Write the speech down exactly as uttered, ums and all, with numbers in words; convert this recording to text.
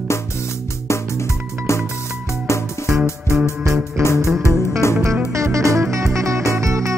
(no speech)